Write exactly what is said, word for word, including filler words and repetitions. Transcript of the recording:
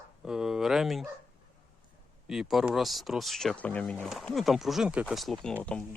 е, ремінь і пару раз трос зчеплення міняв. Ну і там пружинка якась лопнула, там.